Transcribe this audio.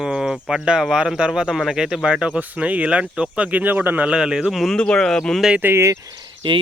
పడ్డ వారం తర్వాత మనకైతే బయటకు వస్తున్నాయి. ఇలాంటి ఒక్క గింజ కూడా నల్లగా లేదు. ముందైతే.